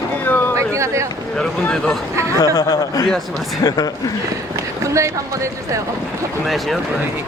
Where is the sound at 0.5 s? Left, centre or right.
Right.